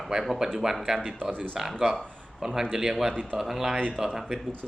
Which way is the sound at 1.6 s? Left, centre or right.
Centre.